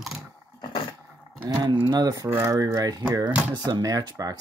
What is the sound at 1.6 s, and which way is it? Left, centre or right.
Speech, right.